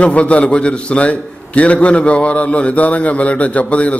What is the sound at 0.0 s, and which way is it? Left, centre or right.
A man's voice, left.